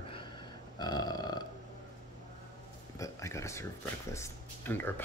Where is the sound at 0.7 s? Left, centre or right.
Centre.